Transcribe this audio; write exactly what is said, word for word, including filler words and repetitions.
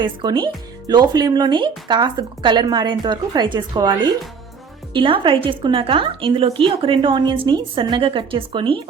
వేసుకొని లో ఫ్లేమ్లోనే కాస్త కలర్ మారేంత వరకు ఫ్రై చేసుకోవాలి. ఇలా ఫ్రై చేసుకున్నాక ఇందులోకి ఒక రెండు ఆనియన్స్ని సన్నగా కట్ చేసుకొని.